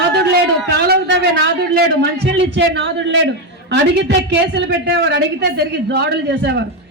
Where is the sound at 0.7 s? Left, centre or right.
Right.